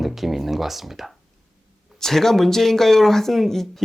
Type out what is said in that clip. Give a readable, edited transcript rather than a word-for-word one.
느낌이 있는 것 같습니다. 제가 문제인가요? 하는 이